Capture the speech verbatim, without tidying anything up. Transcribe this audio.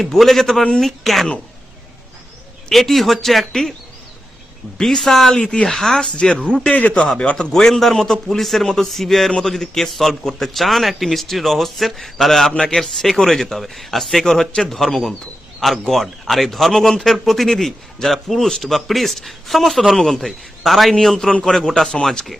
বলে যেতে পারেননি কেন? এটি হচ্ছে একটি বিশাল ইতিহাস যে রুটে যেতে হবে, অর্থাৎ গোয়েন্দার মতো, পুলিশের মতো, সিবিআই এর মতো যদি কেস সলভ করতে চান একটি মিস্ট্রি রহস্যের, তাহলে আপনাকে শেকড়ে যেতে হবে। আর শেকড় হচ্ছে ধর্মগ্রন্থ আর গড। আর এই ধর্মগ্রন্থের প্রতিনিধি যারা পুরুষ বা প্রিস্ট, সমস্ত ধর্মগ্রন্থে তারাই নিয়ন্ত্রণ করে গোটা সমাজকে।